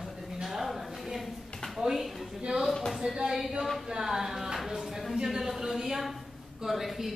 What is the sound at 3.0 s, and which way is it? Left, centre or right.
Speech, right.